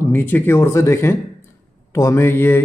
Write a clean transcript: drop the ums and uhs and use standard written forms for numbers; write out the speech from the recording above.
नीचे की ओर से देखें तो हमें ये